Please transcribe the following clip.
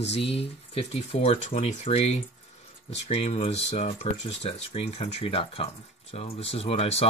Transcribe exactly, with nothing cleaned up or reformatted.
Z fifty-four twenty-three. The screen was uh, purchased at screen country dot com. So this is what I saw.